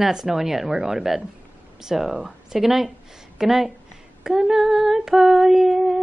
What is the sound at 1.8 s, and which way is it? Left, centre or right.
Female singing, centre.